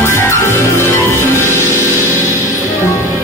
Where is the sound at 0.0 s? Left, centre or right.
Left.